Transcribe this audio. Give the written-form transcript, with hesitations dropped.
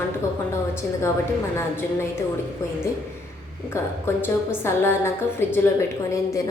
అంటుకోకుండా వచ్చింది కాబట్టి మన జున్ను అయితే ఉడికిపోయింది. ఇంకా కొంచెం చల్లారినాక ఫ్రిడ్జ్లో పెట్టుకొని.